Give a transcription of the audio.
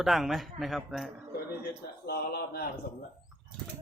ดังไหมนะครับนะ ตัวนี้คือรอรอบหน้าผสมละ